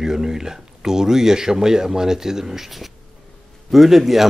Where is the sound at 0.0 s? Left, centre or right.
Centre.